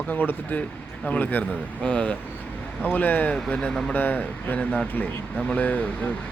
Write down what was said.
Token കൊടുത്തിട്ട് നമ്മൾ കയറുന്നത്. അതെ. അതുപോലെ പിന്നെ നമ്മുടെ പിന്നെ നാട്ടിലെ നമ്മൾ.